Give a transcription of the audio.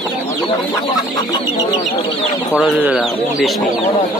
Qora jo'jalar 15 mingdan.